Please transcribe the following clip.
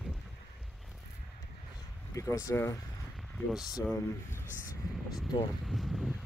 Because it was storm.